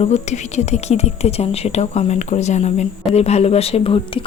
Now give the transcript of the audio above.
পরবর্তী ভিডিওতে কি দেখতে চান সেটাও কমেন্ট করে জানাবেন। তাদের ভালোবাসায় ভর্তি।